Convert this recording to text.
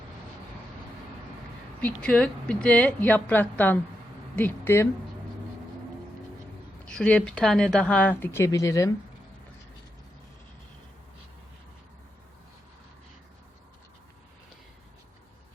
Bir kök bir de yapraktan diktim. Şuraya bir tane daha dikebilirim.